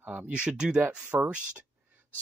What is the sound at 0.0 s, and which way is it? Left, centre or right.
Speech, right.